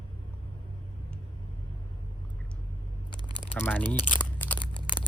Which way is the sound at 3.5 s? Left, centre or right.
Centre.